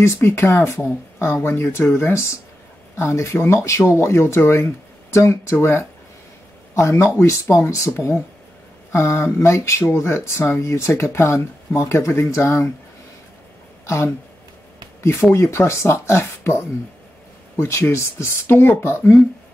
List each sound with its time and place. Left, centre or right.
0.0 s speech: left
13.8 s speech: left